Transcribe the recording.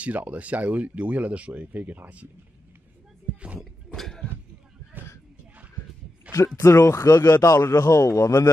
洗澡的，下游流下来的水可以给他洗。自从何哥到了之后，我们的。